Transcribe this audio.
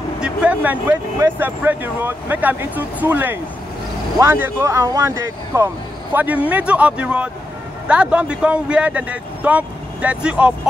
The pavement wey separate the road make am into two lanes. One dey go and one dey come. For the middle of the road, that don become where dem dey dump dirty of.